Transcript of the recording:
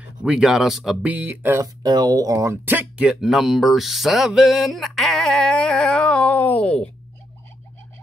We got us a BFL on ticket number 7. Ow!